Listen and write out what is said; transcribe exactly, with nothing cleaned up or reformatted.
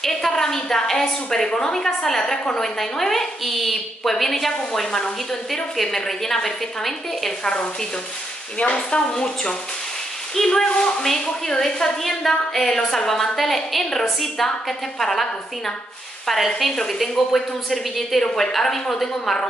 Esta ramita es súper económica, sale a tres con noventa y nueve y pues viene ya como el manojito entero que me rellena perfectamente el jarroncito y me ha gustado mucho. Y luego me he cogido de esta tienda eh, los salvamanteles en rosita, que este es para la cocina, para el centro, que tengo puesto un servilletero, pues ahora mismo lo tengo en marrón.